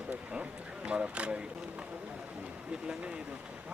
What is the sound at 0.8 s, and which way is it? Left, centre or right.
Speech, right.